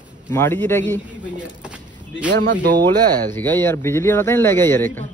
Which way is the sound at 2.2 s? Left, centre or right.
Right.